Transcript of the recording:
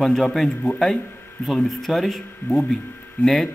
55 بۆ A، 224 بۆ B. Net.